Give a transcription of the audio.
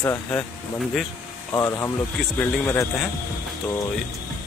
ऐसा है मंदिर और हम लोग किस बिल्डिंग में रहते हैं तो।